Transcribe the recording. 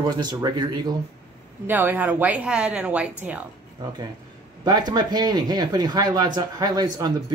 Wasn't this a regular eagle? No, it had a white head and a white tail. Okay. Back to my painting. Hey, I'm putting highlights on the